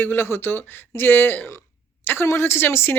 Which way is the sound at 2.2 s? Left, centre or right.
Left.